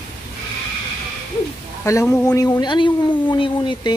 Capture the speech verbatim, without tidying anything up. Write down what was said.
Hala, humuhuni-huni. Ano yung humuhuni-huni, te?